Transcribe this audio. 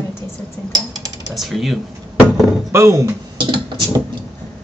Gonna taste it at the same time. That's for you. Boom!